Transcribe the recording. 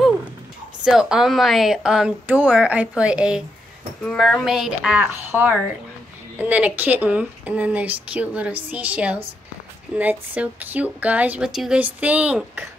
So on my door, I put a mermaid at heart, and then a kitten, and then there's cute little seashells. And that's so cute, guys. What do you guys think?